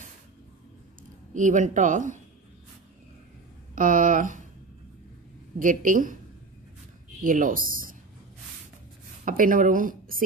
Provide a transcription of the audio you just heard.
Event of getting yellows. அப்போ என்ன வரும்?